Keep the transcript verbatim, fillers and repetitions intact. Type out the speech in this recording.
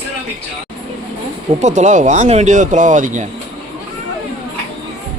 உப்பை தொலா வாங்க வேண்டியதை தொலாவாதீங்க.